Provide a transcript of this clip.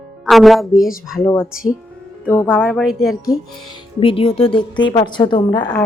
আমরা বেশ ভালো আছি। তো বাবার বাড়িতে আর কি ভিডিও তো দেখতেই পারছো তোমরা। আর